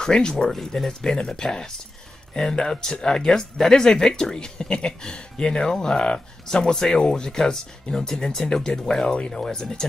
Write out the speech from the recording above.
cringeworthy than it's been in the past. And I guess that is a victory. You know, some will say, oh, it's because, you know, Nintendo did well, you know, as a Nintendo.